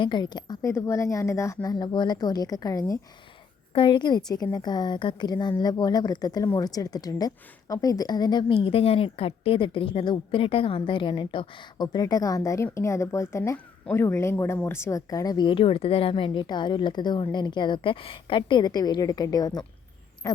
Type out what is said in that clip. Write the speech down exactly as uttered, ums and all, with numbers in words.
കഴിക്കാം. അപ്പോൾ ഇതുപോലെ ഞാനിതാ നല്ലപോലെ തൊലിയൊക്കെ കഴിഞ്ഞ് കഴുകി വെച്ചേക്കുന്ന കക്കിരി നല്ലപോലെ വൃത്തത്തിൽ മുറിച്ചെടുത്തിട്ടുണ്ട്. അപ്പോൾ ഇത് അതിന്റെ മീതെ ഞാൻ കട്ട് ചെയ്തിട്ടിരിക്കുന്നത് ഉപ്പിലിട്ട കാന്താരിയാണ് കേട്ടോ. ഉപ്പിലിട്ട കാന്താരിയും ഇനി അതുപോലെ തന്നെ ഒരു ഉള്ളിയും കൂടെ മുറിച്ച് വെക്കുകയാണ്. വീഡിയോ എടുത്തു തരാൻ വേണ്ടിയിട്ട് ആരും ഇല്ലാത്തത് കൊണ്ട് എനിക്കതൊക്കെ കട്ട് ചെയ്തിട്ട് വീഡിയോ എടുക്കേണ്ടി വന്നു.